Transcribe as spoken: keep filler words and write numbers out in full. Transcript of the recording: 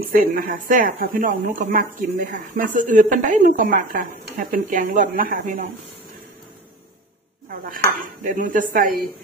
เส้นนะคะแซ่บค่ะพี่น้องหนูก็มักกินเลยค่ะมันสะอืดเป็นได้หนูก็มักค่ะให้เป็นแกงร่อนนะคะพี่น้อง เอาละค่ะเดี๋ยวหนูจะใส่